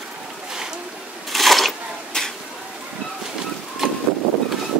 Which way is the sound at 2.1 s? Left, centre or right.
Centre.